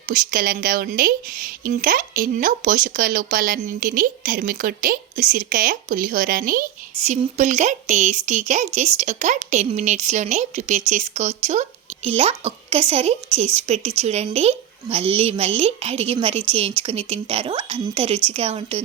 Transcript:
పుష్కలంగా ఉండి ఇంకా ఎన్నో పోషక లోపాలన్నింటినీ తరిమికొట్టే ఉసిరికాయ పులిహోరని సింపుల్గా టేస్టీగా జస్ట్ ఒక 10 మినిట్స్లోనే ప్రిపేర్ చేసుకోవచ్చు. ఇలా ఒక్కసారి చేసి పెట్టి చూడండి, మళ్ళీ మళ్ళీ అడిగి మరీ చేయించుకుని తింటారు, అంత రుచిగా ఉంటుంది.